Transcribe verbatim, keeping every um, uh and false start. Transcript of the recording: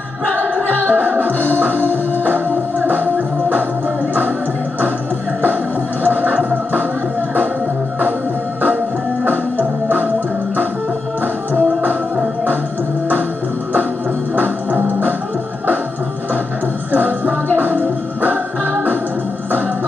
Run, run.